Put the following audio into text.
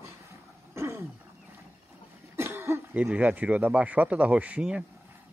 Ele já tirou da baixota, da roxinha.